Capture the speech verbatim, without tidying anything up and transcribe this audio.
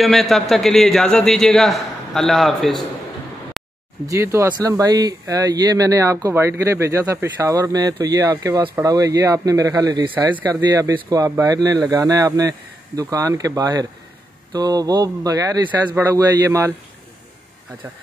में तब तक के लिए इजाज़त दीजिएगा, अल्लाह हाफिज़। जी तो असलम भाई, ये मैंने आपको वाइट ग्रे भेजा था पेशावर में, तो ये आपके पास पड़ा हुआ है। ये आपने मेरे ख्याल रिसाइज़ कर दिया, अब इसको आप बाहर ने लगाना है आपने दुकान के बाहर, तो वो बगैर रिसाइज़ पड़ा हुआ है ये माल। अच्छा।